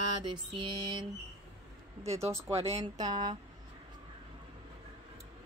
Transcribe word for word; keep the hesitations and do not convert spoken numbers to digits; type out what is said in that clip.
De cien, de doscientos cuarenta.